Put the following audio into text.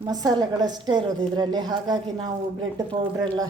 ಮಸಾಲೆಗಳಷ್ಟೇ ಇರೋದು ಇದರಲ್ಲಿ. ಹಾಗಾಗಿ ನಾವು ಬ್ರೆಡ್ ಪೌಡ್ರೆಲ್ಲ.